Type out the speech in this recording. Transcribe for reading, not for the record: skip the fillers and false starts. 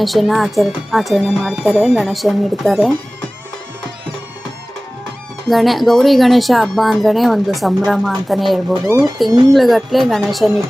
ಗಣೇಶನ ಆಚರಣೆ ಮಾಡ್ತಾರೆ, ಗಣೇಶನ ಇಡ್ತಾರೆ. ಗೌರಿ ಗಣೇಶ ಹಬ್ಬ ಅಂದ್ರೇ ಒಂದು ಸಂಭ್ರಮ ಅಂತಲೇ ಹೇಳ್ಬೋದು. ತಿಂಗ್ಳುಗಟ್ಟಲೆ ಗಣೇಶನ.